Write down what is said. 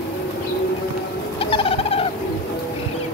(no speech)